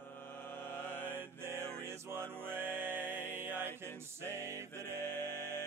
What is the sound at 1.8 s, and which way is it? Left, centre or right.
Music, right.